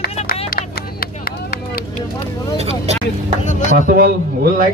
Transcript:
First of all, we'll like.